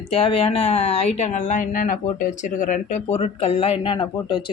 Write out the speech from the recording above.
தேவையான ஐட்டங்கள்லாம் என்னென்ன போட்டு வச்சுருக்கிறேன்ட்டு, பொருட்கள்லாம் என்னென்ன போட்டு வச்சு.